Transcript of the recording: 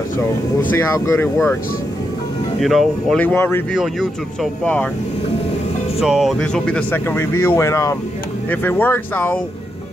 So we'll see how good it works. You know, only one review on YouTube so far. So this will be the second review, and if it works, I'll